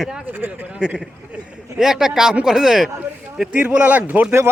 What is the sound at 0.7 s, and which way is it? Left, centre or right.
A man's voice, centre.